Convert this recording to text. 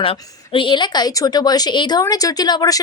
না। এই এলাকায় ছোট বয়সে এই ধরনের জটিল অপারেশন।